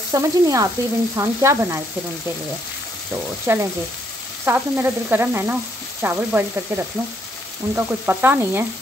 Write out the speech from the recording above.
समझ ही नहीं आती इंसान क्या बनाए फिर उनके लिए। तो चलें जी, साथ में मेरा दिल करा मैं ना चावल बॉईल करके रख लूँ, उनका कोई पता नहीं है।